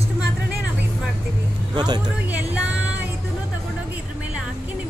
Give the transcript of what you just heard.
ಮಾತ್ರನೇ ನಾವು ಇದು ಮಾಡ್ತೀವಿ. ಗೊತ್ತಾಯ್ತು. ಅವರು ಎಲ್ಲ ಇದನ್ನು ತಗೊಂಡೋಗಿ ಇದ್ರ ಮೇಲೆ ಹಾಕಿ.